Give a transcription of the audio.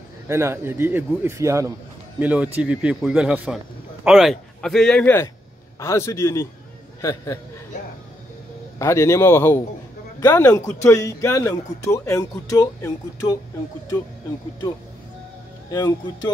Ɛna yɛde egu efie hanom. Milo TV people, you gonna have fun. Alright, afei yɛnhwɛ aha nso deɛ ni. Aha deɛ nneɛma wɔ ha o. Ghana nkuto yi, Ghana nkuto, nkuto, nkuto, nkuto, nkuto, nkuto.